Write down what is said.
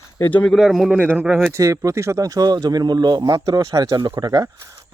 এই জমিগুলোর মূল্য নির্ধারণ করা হয়েছে প্রতি শতাংশ জমির মূল্য মাত্র 4.5 লক্ষ টাকা।